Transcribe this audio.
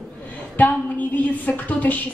Там мне видится кто-то счастливый.